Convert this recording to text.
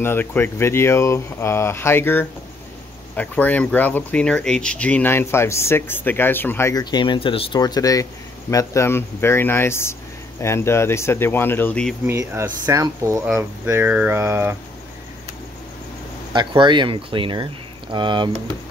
Another quick video, Hygger Aquarium Gravel Cleaner HG956. The guys from Hygger came into the store today, met them, very nice, and they said they wanted to leave me a sample of their aquarium cleaner.